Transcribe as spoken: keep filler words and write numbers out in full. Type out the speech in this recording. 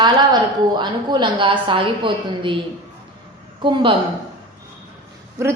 చాలా వరకు అనుకూలంగా సాగిపోతుంది. కుంభం.